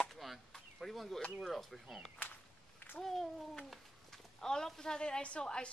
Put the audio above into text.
Come on. Why do you want to go everywhere else but home? Oh. All of a sudden, I saw.